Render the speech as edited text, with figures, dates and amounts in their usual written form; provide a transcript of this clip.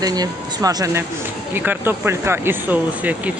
Смажене. І картопелька, і соус, які.